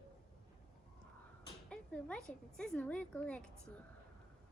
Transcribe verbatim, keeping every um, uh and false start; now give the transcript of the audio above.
Як ви бачите, це з нової колекції.